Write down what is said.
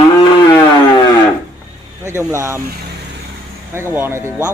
Nói chung là mấy con bò này thì quá.